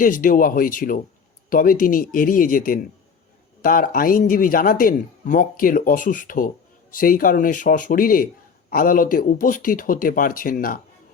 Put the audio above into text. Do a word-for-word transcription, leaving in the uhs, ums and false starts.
দেওয়া হয়েছিল, তবে তিনি এড়িয়ে যেতেন। তার আইনজীবী জানাতেন মক্কেল অসুস্থ, সেই কারণে সশরীরে আদালতে উপস্থিত হতে পারছেন না।